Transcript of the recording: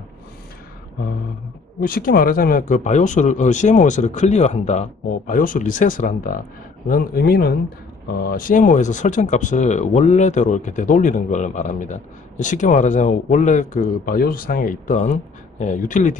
뭐 쉽게 말하자면 그 바이오스를 CMOS를 clear한다, 뭐 바이오스 리셋을 한다는 의미는 CMOS 설정 값을 원래대로 이렇게 되돌리는 걸 말합니다. 쉽게 말하자면 원래 그 바이오스 상에 있던 유틸리티.